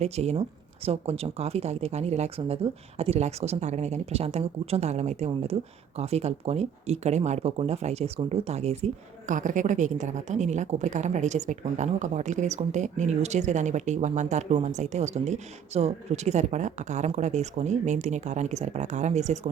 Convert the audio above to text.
చేయను. సో కొంచెం కాఫీ తాగితే కానీ రిలాక్స్ ఉండదు. అది రిలాక్స్ కోసం తాగడమే కానీ ప్రశాంతంగా కూర్చొని తాగడం అయితే ఉండదు. కాఫీ కలుపుకొని ఇక్కడే మాడిపోకుండా ఫ్రై చేసుకుంటూ తాగేసి, కాకరకాయ కూడా వేగిన తర్వాత నేను ఇలా కొబ్బరి కారం రెడీ చేసి పెట్టుకుంటాను. ఒక బాటిల్కి వేసుకుంటే నేను యూజ్ చేసేదాన్ని బట్టి 1 month or 2 months అయితే వస్తుంది. సో రుచికి సరిపడా ఆ కారం కూడా వేసుకొని, మేము తినే కారానికి సరిపడా కారం వేసేసుకొని.